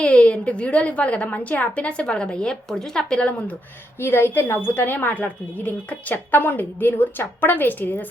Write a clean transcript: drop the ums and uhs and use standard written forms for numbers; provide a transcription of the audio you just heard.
అంటే వీడియోలు ఇవ్వాలి కదా, మంచి హ్యాపీనెస్ ఇవ్వాలి కదా. ఎప్పుడు చూసినా పిల్లల ముందు ఇదైతే నవ్వుతూనే మాట్లాడుతుంది. ఇది ఇంకా చెత్తముండి, దీని గురించి చెప్పడం వేస్ట్. ఇది.